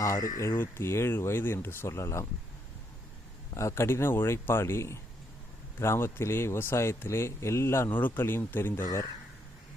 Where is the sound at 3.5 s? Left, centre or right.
Left.